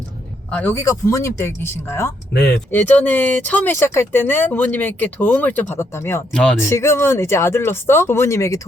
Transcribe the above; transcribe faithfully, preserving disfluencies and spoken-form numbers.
아, 여기가 부모님 댁이신가요? 네. 예전에 처음에 시작할 때는 부모님에게 도움을 좀 받았다면 아, 네. 지금은 이제 아들로서 부모님에게.